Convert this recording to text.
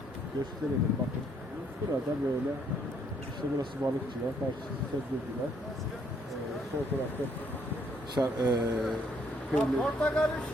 Gösterelim bakın. Burada böyle işte burası balıkçılar, karşısı sebzeciler. Sol tarafta peynir.